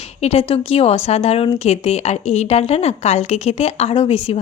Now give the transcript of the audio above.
এটা তো কি অসাধারণ খেতে। আর এই ডালটা না কালকে খেতে আরও বেশি।